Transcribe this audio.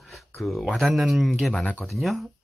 그 와닿는 게 많았거든요.